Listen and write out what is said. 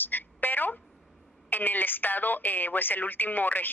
Pero en el estado, pues el último registro.